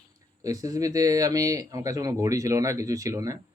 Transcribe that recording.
তো এসএসবিতে আমার কাছে কোনো ঘড়ি ছিল না, কিছু ছিল না।